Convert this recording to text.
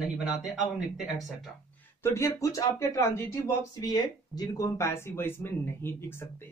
नहीं बनाते, अब हम लिखते हैं एटसेट्रा। तो डियर कुछ आपके ट्रांजिटिव वर्ब्स भी है जिनको हम पैसिव वॉइस में नहीं लिख सकते।